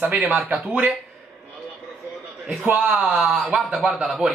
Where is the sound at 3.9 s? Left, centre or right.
Centre.